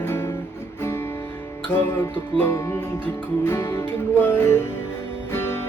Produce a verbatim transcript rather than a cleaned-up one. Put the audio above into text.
ข้อตกลงที่คุยกันไว้